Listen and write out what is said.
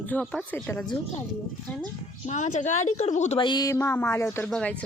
झोपाच आहे त्याला, झोप आली आहे ना. मामाच्या गाडीकडे बघतो बाई, मामा आल्यावर तर बघायचं.